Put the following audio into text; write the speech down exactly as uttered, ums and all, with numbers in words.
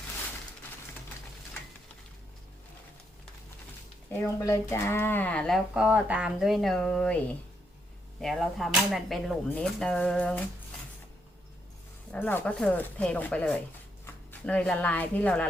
เทลงไปเลยจ้า แล้วก็ตามด้วยเนย เดี๋ยวเราทำให้มันเป็นหลุมนิดนึง แล้วเราก็เทเทลงไปเลย เนยละลายที่เราละ